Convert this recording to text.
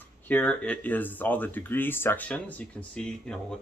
Here it is all the degree sections. You can see, you know,